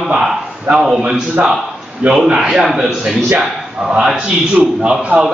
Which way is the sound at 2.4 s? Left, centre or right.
Centre.